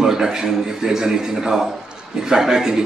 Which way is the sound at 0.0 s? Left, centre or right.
Centre.